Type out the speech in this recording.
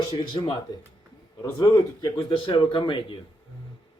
Віджимати. Розвели тут якусь дешеву комедію.